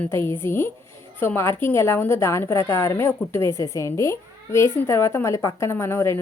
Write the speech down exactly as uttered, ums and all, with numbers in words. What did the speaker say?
అంత easy. So marking ఎలా ఉందో దాని ప్రకారమే ఒక కుట్టు వేసేసేయండి. వేసిన తర్వాత మళ్ళీ పక్కన మనం రెండు.